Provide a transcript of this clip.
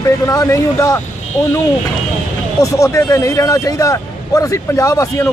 بے گناہ نہیں ہوندا، اوہنوں اس عہدے تے نہیں رہنا چاہیدا۔ اور اسیں پنجاب واسیاں نوں۔